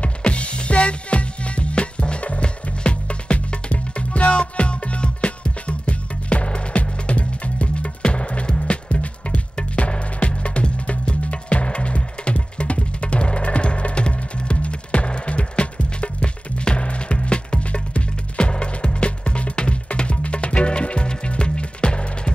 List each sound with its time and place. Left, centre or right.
0.2 s music: left